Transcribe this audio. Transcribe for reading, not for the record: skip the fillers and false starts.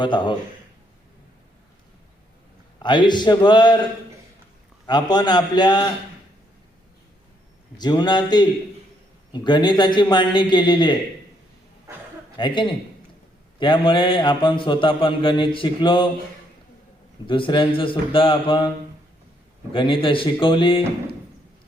आहोत. आयुष्यभर आपण आपल्या जीवनातील गणिताची मांडणी केलेली आहे, आहे की नाही? त्यामुळे आपण स्वतः पण गणित शिकलो, दुसऱ्यांचं सुद्धा आपण गणित शिकवली.